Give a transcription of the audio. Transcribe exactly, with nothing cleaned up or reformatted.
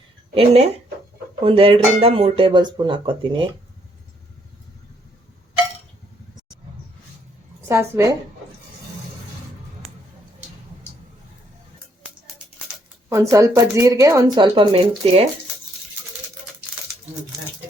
ಎಣ್ಣೆ ಒಂದೆರಡರಿಂದ ಮೂರು table spoon ಹಾಕ್ಕೋತೀನಿ. ಸಾಸಿವೆ, ಒಂದು ಸ್ವಲ್ಪ ಜೀರಿಗೆ, ಒಂದು ಸ್ವಲ್ಪ ಮೆಂತ್ಯ.